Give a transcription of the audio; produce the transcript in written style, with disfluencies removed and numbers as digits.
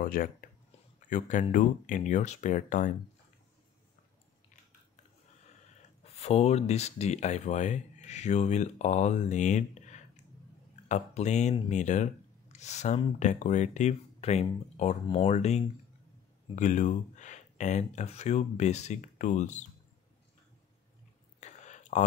Project you can do in your spare time. For this DIY, you will all need a plain mirror, some decorative trim or molding glue, and a few basic tools.